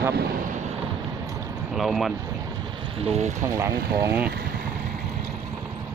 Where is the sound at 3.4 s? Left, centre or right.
Right.